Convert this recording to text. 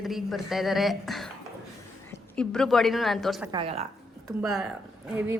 ಈಗ ಬರ್ತಾ ಇದ್ದಾರೆ. ಇಬ್ಬರು ಬಾಡಿನೂ ನಾನು ತೋರ್ಸೋಕ್ಕಾಗಲ್ಲ, ತುಂಬ ಹೆವಿ.